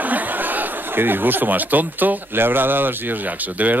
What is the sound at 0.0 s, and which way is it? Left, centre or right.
Speech, right.